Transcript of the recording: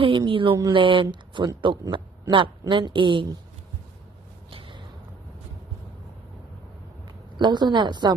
ให้มีลมแรงฝนตกหนักนั่นเอง ลักษณะส